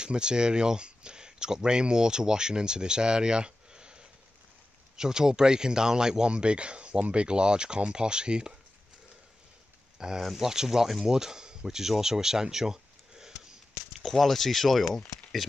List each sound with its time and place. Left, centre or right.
0.0 s speech: centre
9.9 s speech: centre
10.2 s speech: centre
10.5 s speech: centre
11.1 s a sound: centre
14.0 s speech: centre